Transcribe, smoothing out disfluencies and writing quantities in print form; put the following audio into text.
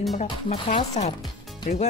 มะพร้าวสับหรือว่า